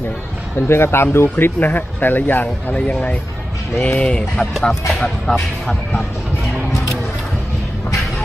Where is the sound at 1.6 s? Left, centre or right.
Left.